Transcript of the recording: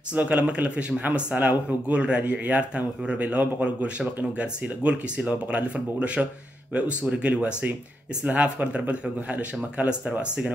Sidoo kale marka la fiirshay, Maxamed Salah wuxuu gool raadiyey ciyaartan, wuxuu rabay 200 gool shabaq inuu gaarsiiyo, goolkiisii 200aad Liverpool u dhasho, way u suurageli waasay. Isla half kor darbad xoogan waxaa dhashay Mac Allister oo asigana.